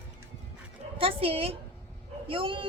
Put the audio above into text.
Kasi, yung